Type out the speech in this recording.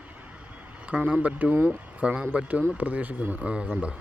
കാണാൻ പറ്റുമോ? കാണാൻ പറ്റുമെന്ന് പ്രതീക്ഷിക്കുന്നു. കണ്ടോ?